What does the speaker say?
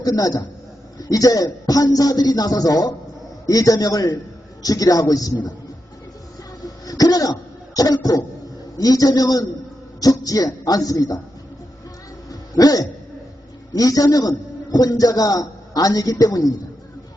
끝나자 이제 판사들이 나서서 이재명을 죽이려 하고 있습니다. 그러나 결코 이재명은 죽지 않습니다. 왜? 이재명은 혼자가 아니기 때문입니다.